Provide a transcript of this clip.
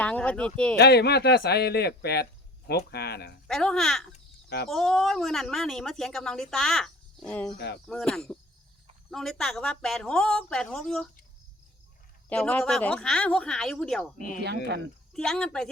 ดังว่าติเจ้ ได้มาแต่ใส่เลข865น่ะ 865 ครับ โอ้ยมือนั่นมานี่มาเถียงกับน้องลิตา เออ ครับ มือนั่นน้องลิตาก็ว่า86 86อยู่ เจ้าว่าตัวใด 65 65อยู่ผู้เดียว เถียงกัน เถียงกันไป